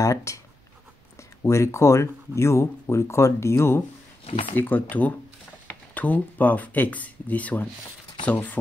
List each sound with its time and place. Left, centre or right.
0.0 s speech: left
1.4 s speech: left
4.6 s speech: left